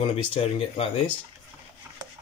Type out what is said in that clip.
Want to be stirring it like this.